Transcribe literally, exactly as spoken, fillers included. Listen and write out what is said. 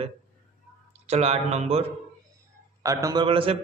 চলো আট নম্বর। আট নম্বর বলেছে।